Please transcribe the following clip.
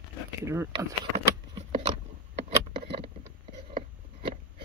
여기를.